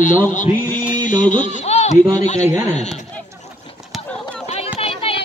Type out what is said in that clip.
Long three, no good. Rebound ni Kayanan.